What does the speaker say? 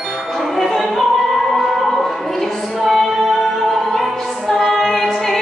I never know, it is so exciting.